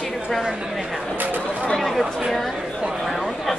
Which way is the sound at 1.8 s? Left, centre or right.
Centre.